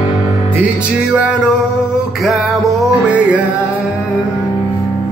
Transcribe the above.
一羽のカモメが。